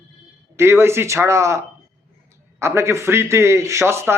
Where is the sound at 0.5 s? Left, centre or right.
Right.